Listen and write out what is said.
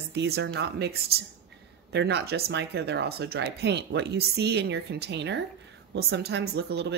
These are not mixed. They're not just mica, they're also dry paint. What you see in your container will sometimes look a little bit